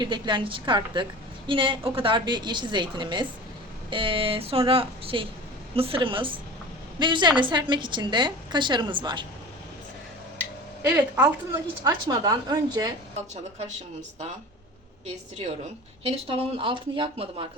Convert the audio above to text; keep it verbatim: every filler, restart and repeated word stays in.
Çekirdeklerini çıkarttık. Yine o kadar bir yeşil zeytinimiz. Ee, sonra şey mısırımız ve üzerine serpmek için de kaşarımız var. Evet, altını hiç açmadan önce salçalı karışımımızdan gezdiriyorum. Henüz tavamın altını yakmadım arkadaşlar.